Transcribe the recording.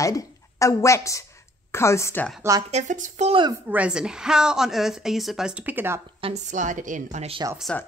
A wet coaster. Like if it's full of resin, how on earth are you supposed to pick it up and slide it in on a shelf? So